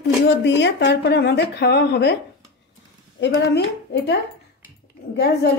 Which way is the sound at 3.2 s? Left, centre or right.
Left.